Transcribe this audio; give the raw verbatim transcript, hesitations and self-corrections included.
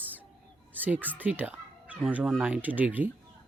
six theta সমান সমান ninety degree.